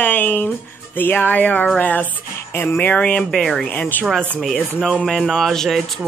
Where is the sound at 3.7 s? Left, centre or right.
Left.